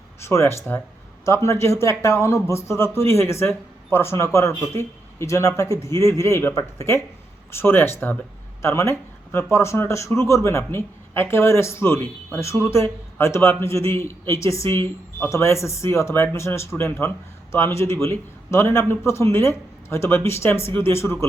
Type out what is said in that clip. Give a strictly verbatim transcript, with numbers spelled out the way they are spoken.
সরে আসতে হয়। তো আপনার যেহেতু একটা অনভ্যস্ততা তৈরি হয়ে গেছে পড়াশোনা করার প্রতি, এই জন্য আপনাকে ধীরে ধীরে এই ব্যাপারটা থেকে সরে আসতে হবে। তার মানে আপনার পড়াশোনাটা শুরু করবেন আপনি একেবারে স্লোলি। মানে শুরুতে হয়তোবা আপনি যদি এইচএসসি অথবা এসএসসি অথবা অ্যাডমিশনের স্টুডেন্ট হন, তো আমি যদি বলি, ধরেন আপনি প্রথম দিনে হয়তো বা বিশটা এমসিকিউ দিয়ে শুরু করলেন।